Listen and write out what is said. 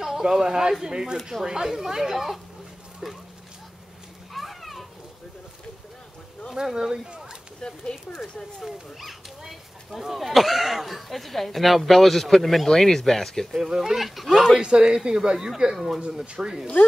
Bella had major training today. Come on, Lily. Is that paper or is that silver? That's okay. It's okay. And now Bella's just putting them in Delaney's basket. Hey, Lily. Nobody said anything about you getting ones in the trees.